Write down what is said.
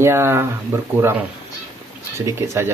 Ya, berkurang sedikit saja.